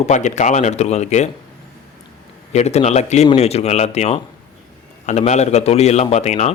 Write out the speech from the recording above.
ஒரு பாக்கெட் காளான் எடுத்துருக்கோம். அதுக்கு எடுத்து நல்லா க்ளீன் பண்ணி வச்சுருக்கோம் எல்லாத்தையும். அந்த மேலே இருக்க தொலியெல்லாம் பார்த்தீங்கன்னா.